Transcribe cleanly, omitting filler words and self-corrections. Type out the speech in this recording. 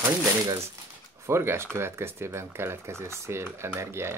Ha minden igaz, a forgás következtében keletkező szél energiájának.